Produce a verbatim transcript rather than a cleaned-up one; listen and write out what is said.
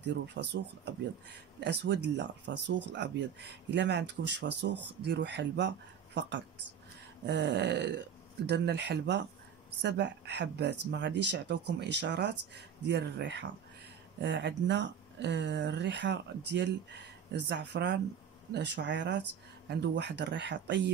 ديروا الفاسوخ الأبيض، الأسود لا، الفاسوخ الأبيض. الا ما عندكمش فاسوخ ديروا حلبة فقط. آه درنا الحلبة سبع حبات، ما غاديش يعطوكم إشارات ديال الريحة. آه عندنا آه الريحة ديال الزعفران شعيرات، عنده واحد الريحة طيبة.